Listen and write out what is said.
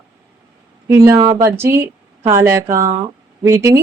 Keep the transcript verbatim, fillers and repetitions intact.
ఇలా బజ్జీ కాలాక వీటిని.